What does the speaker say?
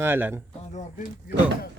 Pangalan? Oh.